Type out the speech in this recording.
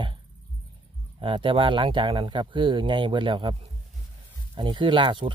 แต่ว่าหลังจากนั้นครับ คือใหญ่เบิดแล้วครับ อันนี้คือล่าสุด